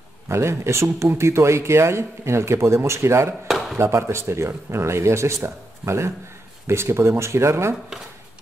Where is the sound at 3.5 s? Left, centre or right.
Centre.